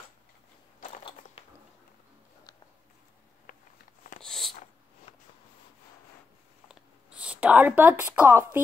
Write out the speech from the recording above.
Starbucks coffee.